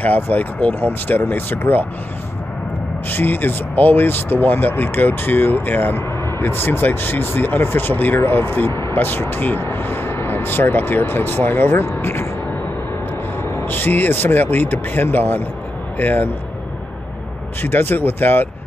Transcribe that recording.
Have like Old Homestead or Mesa Grill. She is always the one that we go to, and it seems like she's the unofficial leader of the Busster team. I'm sorry about the airplanes flying over. She is somebody that we depend on, and she does it without